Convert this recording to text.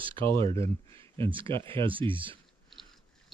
Colored and it's has these.